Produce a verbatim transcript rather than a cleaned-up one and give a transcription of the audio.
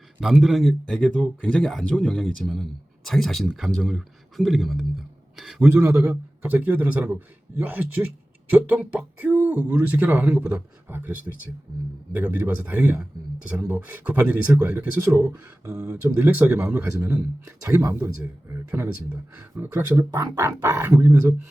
남들에게도 굉장히 안 좋은 영향이 있지만은 자기 자신 감정을 흔들리게 만듭니다. 운전하다가 갑자기 끼어드는 사람 보고 "야, 저 교통 법규를 지켜라" 하는 것보다 "아, 그럴 수도 있지. 음, 내가 미리 봐서 다행이야. 음, 저 사람 뭐 급한 일이 있을 거야." 이렇게 스스로 어, 좀 릴렉스하게 마음을 가지면은 자기 마음도 이제 에, 편안해집니다. 어, 크락션을 빵빵빵 울리면서.